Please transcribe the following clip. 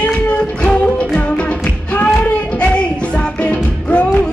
In the cold, now my heart it aches. I've been growing.